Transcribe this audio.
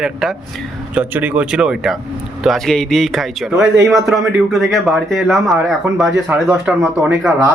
একটা চচ্চড়ি করছিল ওইটা। তো আজকে এই দিয়েই খাই, চলো। তো এইমাত্র আমি ডিউটি থেকে বাড়িতে এলাম, আর এখন বাজে 10:30টার মতো, অনেক রাত।